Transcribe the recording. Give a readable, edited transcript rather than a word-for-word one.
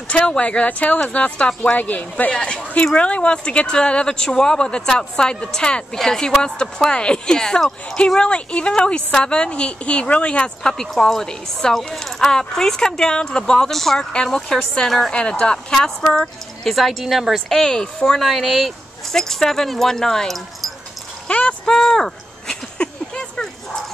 Tail wagger. That tail has not stopped wagging. But he really wants to get to that other Chihuahua that's outside the tent because he wants to play. So he really, even though he's 7, he really has puppy qualities. So please come down to the Baldwin Park Animal Care Center and adopt Casper. His ID number is A4986719. Casper! Casper!